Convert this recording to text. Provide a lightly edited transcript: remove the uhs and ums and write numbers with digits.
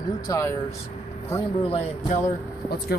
New tires, creme brulee and color. Let's go.